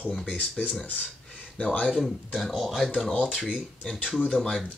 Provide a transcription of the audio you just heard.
Home-based business. Now I've done all three, and two of them I've